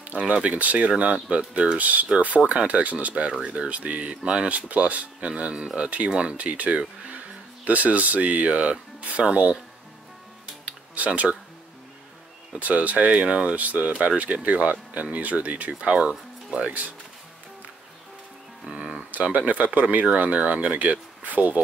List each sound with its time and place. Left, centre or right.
0.0 s speech: right
4.5 s speech: right
6.3 s speech: right
10.6 s music: right
12.5 s speech: right
15.7 s speech: centre
18.7 s speech: centre
19.1 s speech: right